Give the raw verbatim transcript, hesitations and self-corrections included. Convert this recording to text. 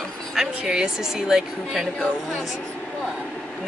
I'm curious to see like who kind of goes.